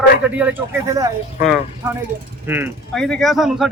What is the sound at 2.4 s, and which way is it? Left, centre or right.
Speech, centre.